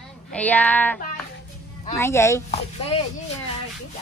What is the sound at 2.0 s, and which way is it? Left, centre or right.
Speech, centre.